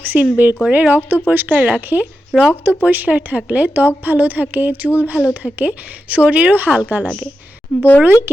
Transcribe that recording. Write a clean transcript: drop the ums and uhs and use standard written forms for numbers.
Toxin বের করে রক্ত পরিষ্কার রাখে। রক্ত পরিষ্কার থাকলে ত্বক ভালো থাকে, চুল ভালো থাকে, শরীরও হালকা লাগে। বড়ইকে।